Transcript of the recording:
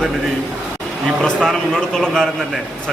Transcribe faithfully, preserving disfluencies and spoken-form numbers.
തന്നെ ചെയ്യും. ഈ പ്രസ്ഥാനം ഉള്ളിടത്തോളം കാലം തന്നെ.